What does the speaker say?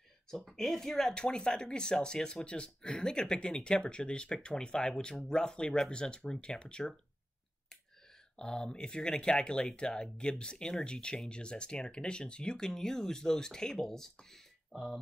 So if you're at 25 degrees Celsius, which is, they could have picked any temperature, they just picked 25, which roughly represents room temperature. If you're going to calculate Gibbs energy changes at standard conditions, you can use those tables.